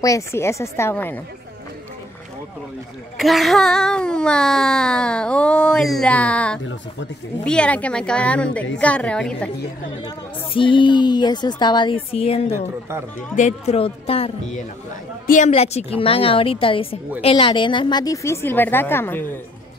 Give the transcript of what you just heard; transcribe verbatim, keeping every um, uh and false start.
Pues sí, eso está bueno. Otro dice. ¡Cama! ¡Hola! De los, de los cipotes que Viera que me acaba de dar un desgarre ahorita. Sí, eso estaba diciendo. De trotar. De trotar. Y en la playa. Tiembla Chiquimán ahorita, dice. En la arena es más difícil, ¿verdad, Cama? Que...